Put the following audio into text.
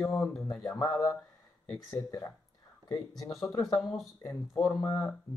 De una llamada, etcétera. ¿Okay? Si nosotros estamos en forma